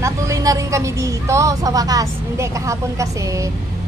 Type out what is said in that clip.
Natuloy na rin kami dito sa wakas. Hindi, kahapon kasi.